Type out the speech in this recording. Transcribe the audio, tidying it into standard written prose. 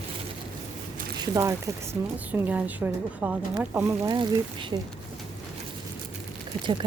Şu da arka kısmı. Süngerli şöyle ufağı da var. Ama bayağı büyük bir şey. Kaça kaç.